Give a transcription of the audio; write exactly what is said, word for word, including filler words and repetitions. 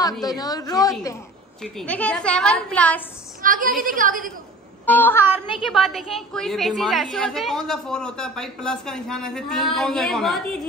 आप दोनों रोते हैं। चीटिंग। देखें सेवन प्लस। आगे आगे देखो, आगे देखो। तो हारने के बाद देखें कोई फेसेस ऐसे होते हैं। कौन सा फोर होता है भाई? प्लस का निशान ऐसे तीन कौन सा कौन है?